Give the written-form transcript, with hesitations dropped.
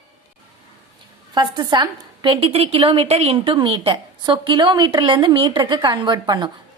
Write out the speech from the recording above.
First sum 23 kilometre into metre. So கிலோமீட்டர்லேருந்து மீட்டருக்கு convert பண்ணும்.